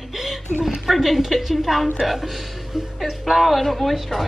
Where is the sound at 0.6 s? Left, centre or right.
Centre.